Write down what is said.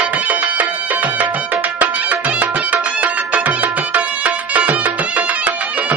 (no speech)